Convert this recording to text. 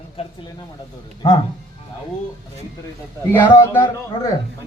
ಖರ್ಚುಲೇನ ಮಾಡೋದವ್ರಿ. ನಾವು ರೈತರು. ಈಗ ಯಾರೋ ಅಂದಾರ ನೋಡ್ರಿ.